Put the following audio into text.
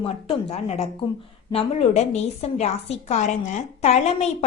மட்டும்தான் நடக்கும். நம்மளோட மேசம் ராசிக்காரங்க தலைமை.